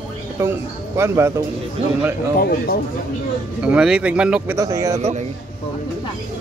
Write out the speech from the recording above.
Itong kuan ba itong Upaw, upaw. Malitig manok bitaw sa iya to.